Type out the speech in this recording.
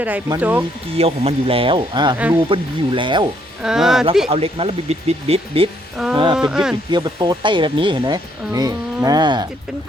มันมีเกลียวของมันอยู่แล้ว รูเปิ้นมีอยู่แล้ว แล้วก็เอาเหล็กมาแล้วบิดบิดบิดบิดบิด เป็นบิดเป็นเกลียวแบบโปเต้แบบนี้ เห็นไหม นี่ นะ ตี้เป๋น